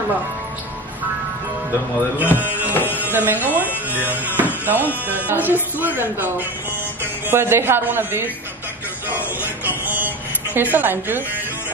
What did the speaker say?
The Modelo? The mango one? Yeah. That one's good. It was just two of them though. But they had one of these. Here's the lime juice.